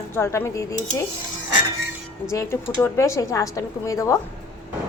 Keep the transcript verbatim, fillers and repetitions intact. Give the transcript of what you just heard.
জলটা আমি দিয়ে দিয়েছি, যে একটু ফুটে উঠবে সেই আঁচটা আমি কমিয়ে দেবো।